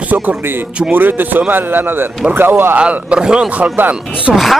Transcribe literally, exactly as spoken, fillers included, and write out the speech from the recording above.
Soo kordhiyey Jumhuuriyadda Somaliland, adeer. Marka waa marxuun khaldaan.